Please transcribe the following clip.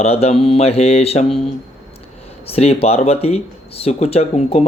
వరదం మహేశం. శ్రీ పార్వతీ సుకుచ కుంకుమ.